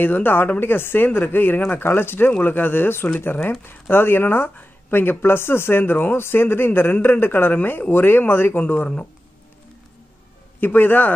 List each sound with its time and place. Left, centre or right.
0.0 s speech: left
10.6 s speech: left